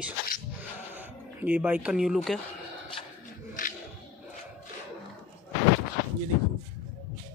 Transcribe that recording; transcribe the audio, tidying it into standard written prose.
ये बाइक का new look है, ये देखिए।